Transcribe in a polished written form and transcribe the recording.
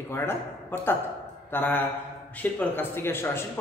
করে না, অর্থাৎ তারা শিল্পের কাছ থেকে সরাসরি।